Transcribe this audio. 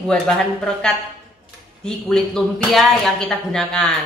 Buat bahan perekat di kulit lumpia yang kita gunakan.